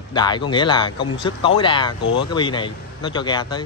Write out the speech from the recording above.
Đại có nghĩa là công suất tối đa của cái bi này nó cho ra tới.